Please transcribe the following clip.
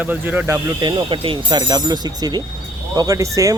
00 W10 ఒకటి, sorry, W6 ఇది ఒకటి సేమ్.